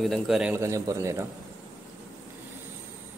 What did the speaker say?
വിധം കാര്യങ്ങളൊക്കെ ഞാൻ പറഞ്ഞുതരാം.